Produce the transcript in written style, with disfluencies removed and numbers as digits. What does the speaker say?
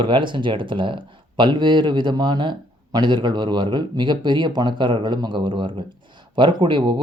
வேலை செஞ்ச இடத்துல பல்வேறு விதமான மனிதர்கள் வருவார்கள். மிகப்பெரிய பணக்காரர்களும் அங்கே வருவார்கள். வரக்கூடிய ஒவ்வொரு.